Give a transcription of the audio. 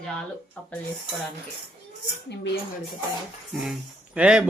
చాలు అప్పలు చేసుకోవడానికి. నేను బియ్యం కడుగుతాను. ఏ.